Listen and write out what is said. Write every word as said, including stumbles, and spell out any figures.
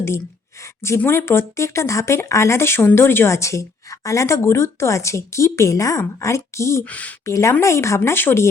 দিন। জীবনের প্রত্যেকটা ধাপের আলাদা সৌন্দর্য আছে, আলাদা গুরুত্ব আছে। কী পেলাম আর কী পেলাম না, এই ভাবনা সরিয়ে।